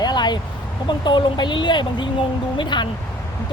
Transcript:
อะไรเพราะบางโตลงไปเรื่อยๆ บางทีงงดูไม่ทัน